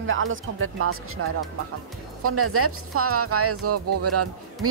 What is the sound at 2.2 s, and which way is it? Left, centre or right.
Speech, right.